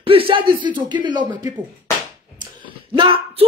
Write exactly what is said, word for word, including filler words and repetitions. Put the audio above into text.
Please share this video, give me love, my people. Now, two.